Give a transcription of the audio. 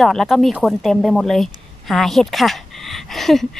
อดแล้วก็มีคนเต็มไปหมดเลย หาเห็ดค่ะ